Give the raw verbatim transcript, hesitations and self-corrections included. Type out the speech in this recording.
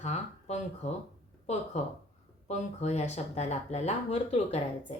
खा पंख पख पंख या शब्दाला आपल्याला वर्तुळ करायचं आहे.